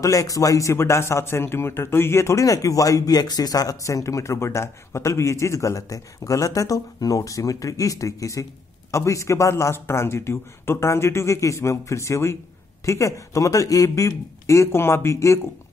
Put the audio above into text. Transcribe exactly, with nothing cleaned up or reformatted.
मतलब x Y से बड़ा सात सेंटीमीटर, तो ये थोड़ी ना कि वाई भी एक्स से सात सेंटीमीटर बड़ा है, मतलब ये चीज गलत है, गलत है तो not symmetric, इस तरीके से। अब इसके बाद लास्ट ट्रांजिटिव, तो ट्रांजिटिव के केस में फिर से वही, ठीक है, तो मतलब A B A comma B A।